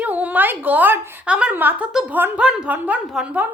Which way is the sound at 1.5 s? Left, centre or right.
Right.